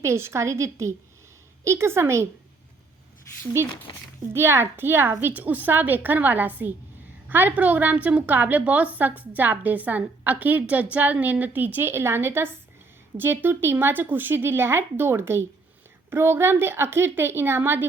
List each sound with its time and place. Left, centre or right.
0.0 s a woman's voice: right
4.4 s a woman's voice: right